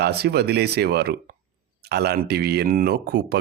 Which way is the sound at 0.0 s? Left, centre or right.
Right.